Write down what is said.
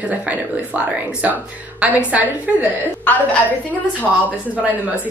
Because I find it really flattering. So I'm excited for this. Out of everything in this haul, this is what I'm the most